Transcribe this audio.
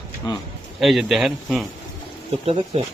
এই যে দেখেন, চোখটা দেখছেন?